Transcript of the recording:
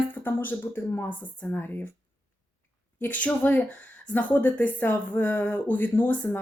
Там може бути маса сценаріїв. Якщо ви знаходитеся у відносинах,